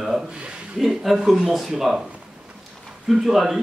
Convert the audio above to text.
Et incommensurable. Culturalisme.